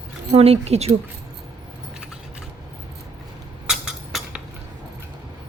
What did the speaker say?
অনেক কিছু।